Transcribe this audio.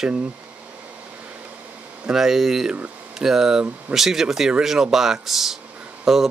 And I received it with the original box, although the